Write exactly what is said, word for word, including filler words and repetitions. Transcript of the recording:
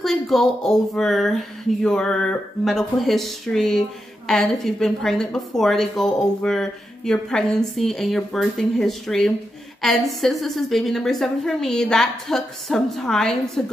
Go over your medical history, and if you've been pregnant before, they go over your pregnancy and your birthing history. And since this is baby number seven for me, that took some time to go.